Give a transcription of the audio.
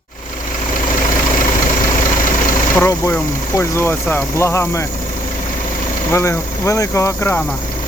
Пробуем пользоваться благами великого крана.